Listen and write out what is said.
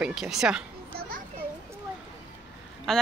Все. Собака уходит. Она.